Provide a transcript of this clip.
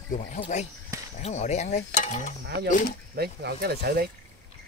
Vô mà áo đây, áo ngồi đây ăn đi. Ừ, máu vô đi, ngồi cái lịch sự đi.